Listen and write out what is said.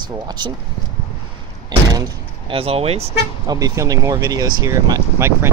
For watching, and as always, I'll be filming more videos here at Mike French.